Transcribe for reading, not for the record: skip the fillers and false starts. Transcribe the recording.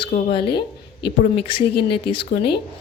ఇప్పుడు మిక్సీ గిన్నె తీసుకొని.